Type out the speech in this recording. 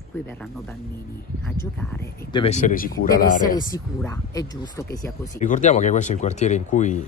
Qui verranno bambini a giocare e deve essere sicura l'area. Deve essere sicura, è giusto che sia così. Ricordiamo che questo è il quartiere in cui